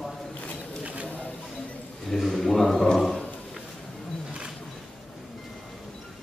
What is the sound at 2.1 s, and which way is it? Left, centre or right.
Speech, centre.